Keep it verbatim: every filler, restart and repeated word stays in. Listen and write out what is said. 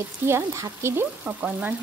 এতিয়া ঢাকি দিম অকণমান।